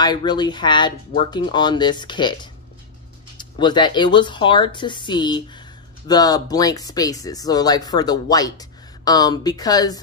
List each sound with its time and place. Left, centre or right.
0.0 s speech: centre